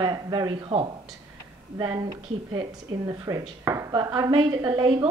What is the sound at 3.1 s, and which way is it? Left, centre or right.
Speech, centre.